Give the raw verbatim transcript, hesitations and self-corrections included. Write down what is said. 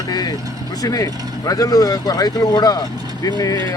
కృషిని ప్రజలు, రైతులు కూడా దీన్ని.